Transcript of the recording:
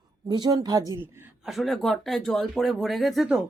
ভীষণ ফাজিল। আসলে ঘরটায় জল পড়ে ভরে গেছে তো।